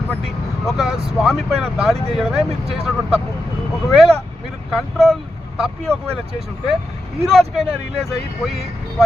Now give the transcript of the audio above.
ఒక స్వామి పైన దాడి చేయడమే మీరు చేసినటువంటి తప్పు. ఒకవేళ మీరు కంట్రోల్ తప్పి ఒకవేళ చేసి ఉంటే ఈ రోజుకైనా రిలీజ్ అయ్యి పోయి.